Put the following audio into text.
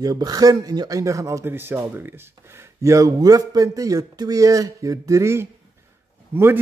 Jou begin en jou einde gaan altyd dieselfde wees. Jou hoofpunte, jou 2, jou 3, moet